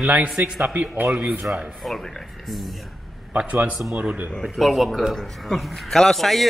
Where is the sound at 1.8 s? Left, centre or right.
Centre.